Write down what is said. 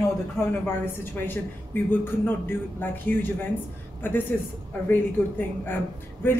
The coronavirus situation, we could not do like huge events, but this is a really good thing. Really.